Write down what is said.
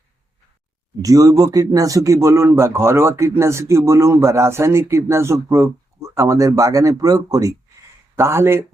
জৈব কীটনাশকই বলুন বা ঘরোয়া কীটনাশকই বলুন বা রাসায়নিক কীটনাশক প্রয়োগ আমাদের বাগানে প্রয়োগ করি, তাহলে